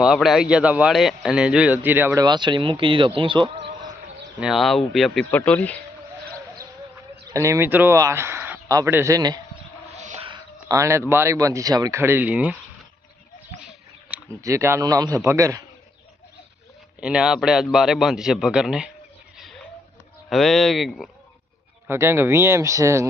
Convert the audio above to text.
આપણે આવી ગયા હતા વાડે અને જોઈ અત્યારે આપણે વાસળી મૂકી દીધો પૂંછો ને આ ઊભી આપણી પટોરી. અને મિત્રો, આ આપણે છે ને આને તો બારી બાંધી છે આપણી ખડેલીની, જે કે આનું નામ છે ભગર. એને આપણે આજ બારે બાંધી છે ભગરને. હવે કેમ કે વીએમ છે.